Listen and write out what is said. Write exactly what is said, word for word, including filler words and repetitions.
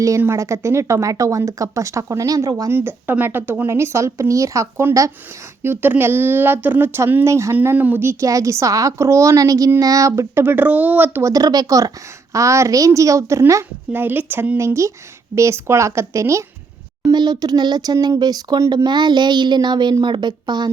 ಇಲ್ಲಿ ಏನು ಮಾಡಕತ್ತೀನಿ, ಟೊಮ್ಯಾಟೊ ಒಂದು ಕಪ್ ಅಷ್ಟು ಹಾಕ್ಕೊಂಡೇನಿ. ಅಂದ್ರೆ ಒಂದು ಟೊಮ್ಯಾಟೊ ತೊಗೊಂಡೇನಿ. ಸ್ವಲ್ಪ ನೀರು ಹಾಕ್ಕೊಂಡು ಇವ್ತ್ರನ್ನ ಎಲ್ಲತ್ರನು ಚಂದಾಗಿ ಹಣ್ಣನ್ನು ಮುದುಕಿಯಾಗಿ ಸಾಕ್ರೋ ನನಗಿನ್ನ ಬಿಟ್ಟು ಬಿಡ್ರೋ ಅಂತ ಒದರ್ಬೇಕು ಅವ್ರು. ಆ ರೇಂಜಿಗೆ ಅವ್ತ್ರನ್ನ ನಾ ಇಲ್ಲಿ ಚೆನ್ನಾಗಿ ಬೇಯಿಸ್ಕೊಳಕತ್ತೇನಿ. ಆಮೇಲೆ ಅವ್ತ್ರನ್ನೆಲ್ಲ ಚೆನ್ನಾಗಿ ಬೇಯಿಸ್ಕೊಂಡ ಮೇಲೆ ಇಲ್ಲಿ ನಾವೇನು ಮಾಡಬೇಕಪ್ಪ.